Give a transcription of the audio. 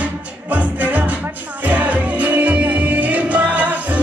बस तेरा प्यार ही।